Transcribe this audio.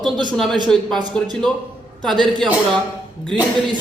অত্যন্ত সুনামের সহিত পাস করেছিল, তাদেরকে আমরা গ্রিন ভ্যালি।